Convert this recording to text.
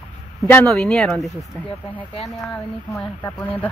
Ya no vinieron, dice usted. Yo pensé que ya no iban a venir como ya se está poniendo.